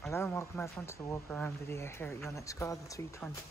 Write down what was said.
Hello and welcome everyone to the walk around video here at Yonex Car, the 320.